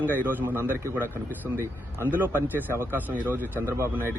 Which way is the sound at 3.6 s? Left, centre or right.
Right.